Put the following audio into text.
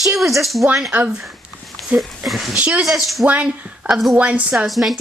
She was just one of the ones that was meant.